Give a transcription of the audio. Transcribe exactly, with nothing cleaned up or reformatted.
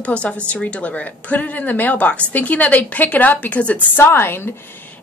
Post office to redeliver it, put it in the mailbox, thinking that they'd pick it up because it's signed.